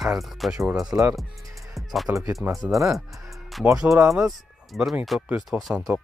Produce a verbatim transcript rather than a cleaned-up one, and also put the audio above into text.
Xarid qilib tashlayverasizlar, sotilib ketmasidan. A boshlayveramiz. Bir ming to'qqiz yuz to'qson.